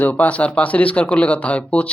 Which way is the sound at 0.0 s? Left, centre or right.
Left.